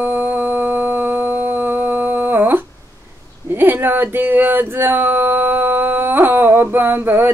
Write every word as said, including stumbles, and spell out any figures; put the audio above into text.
Elo dio zo bam.